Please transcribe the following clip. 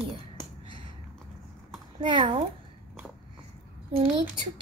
Now, you need to